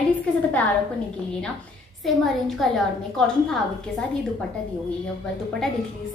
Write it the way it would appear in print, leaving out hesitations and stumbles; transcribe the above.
And इसके साथ प्यार करने के लिए ना same orange colour में कॉटन फैब्रिक के साथ ये दुपट्टा दी हुई है। वेल दुपट्टा देख लीजिए।